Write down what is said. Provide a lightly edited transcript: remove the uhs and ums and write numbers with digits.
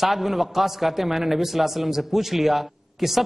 साद बिन वक्कास कहते हैं, मैंने नबी सल्लल्लाहु अलैहि वसल्लम से पूछ लिया कि सब।